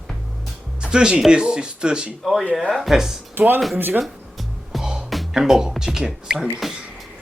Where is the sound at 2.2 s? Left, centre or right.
Centre.